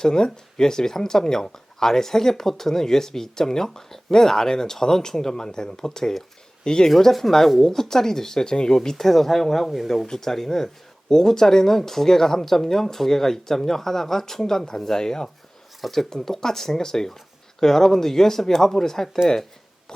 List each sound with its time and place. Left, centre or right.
0.0 s speech: centre
6.9 s speech: centre